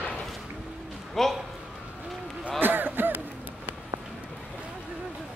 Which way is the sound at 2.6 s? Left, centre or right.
Right.